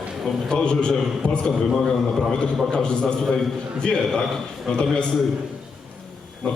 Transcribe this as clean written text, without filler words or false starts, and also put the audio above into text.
To, że Polska wymaga naprawy, to chyba każdy z nas tutaj wie, tak? Natomiast na